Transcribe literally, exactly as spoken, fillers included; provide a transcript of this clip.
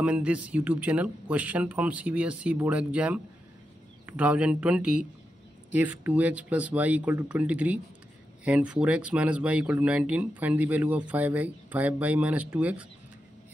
In this YouTube channel. Question from C B S E board exam twenty twenty. If two x plus y equal to twenty-three and four x minus y equal to nineteen, find the value of five y, five y minus two x.